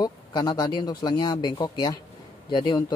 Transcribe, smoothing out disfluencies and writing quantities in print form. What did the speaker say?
Karena tadi untuk selangnya bengkok ya. Jadi untuk